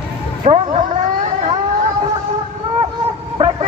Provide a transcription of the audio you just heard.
សូមសម្លេងហោប្រជា។